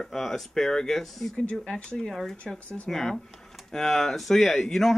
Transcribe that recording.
Asparagus. You can do actually artichokes as well. Yeah. So yeah, you don't.